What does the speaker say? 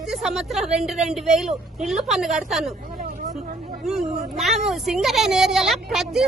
ప్రతి సంవత్సరం 2-2 వేలు ఇల్లు పన్ను కడతాను. మేము సింగరేణి ఏరియాలో ప్రతి